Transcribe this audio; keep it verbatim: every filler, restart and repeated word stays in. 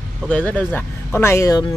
Ok, rất đơn giản. Con này.